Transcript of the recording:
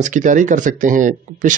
की तैयारी कर सकते हैं।